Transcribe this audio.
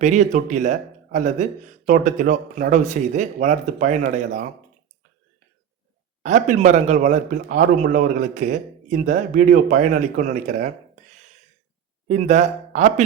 பெரிய தொட்டியில் அல்லது தோட்டத்திலோ நடவு செய்து வளர்த்து பயனடையலாம். ஆப்பிள் மரங்கள் வளர்ப்பில் ஆர்வமுள்ளவர்களுக்கு இந்த வீடியோ பயனளிக்கும்னு நினைக்கிறேன். இந்த ஆப்பிள்.